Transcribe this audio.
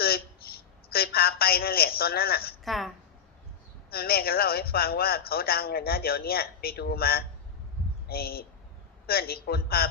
เคยพาไปนั่นแหละตอนนั้นอ่ะ ค่ะ แม่ก็เล่าให้ฟังว่าเขาดังอะนะเดี๋ยวเนี้ยไปดูมา ไอ้ เพื่อนอีกคนพา